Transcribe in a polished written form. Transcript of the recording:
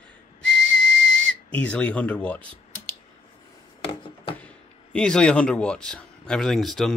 Easily 100 watts. Easily 100 watts. Everything's done.